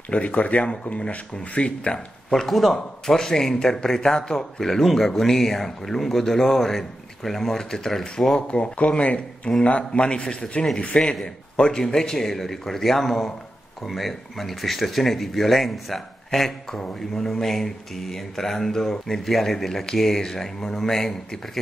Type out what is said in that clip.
Lo ricordiamo come una sconfitta. Qualcuno forse ha interpretato quella lunga agonia, quel lungo dolore di quella morte tra il fuoco come una manifestazione di fede. Oggi invece lo ricordiamo come manifestazione di violenza. Ecco i monumenti entrando nel viale della chiesa, i monumenti, perché